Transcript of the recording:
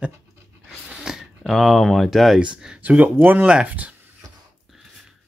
Oh my days. So we've got one left.